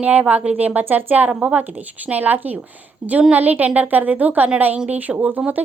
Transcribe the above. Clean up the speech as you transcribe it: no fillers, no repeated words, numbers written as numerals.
ಅನ್ಯಾಯವಾಗಲಿದೆ ಎಂಬ ಚರ್ಚೆ ಆರಂಭವಾಗಿದೆ. ಶಿಕ್ಷಣ ಇಲಾಖೆಯು ಜೂನ್ನಲ್ಲಿ ಟೆಂಡರ್ ಕರೆದಿದ್ದು, ಕನ್ನಡ, ಇಂಗ್ಲಿಷ್, ಉರ್ದು ಮತ್ತು